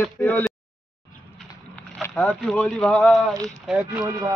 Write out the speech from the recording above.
Happy Holi भाई, happy Holi भाई।